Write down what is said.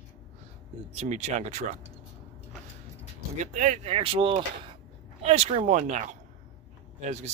The chimichanga truck. We'll get the actual ice cream one now. As you can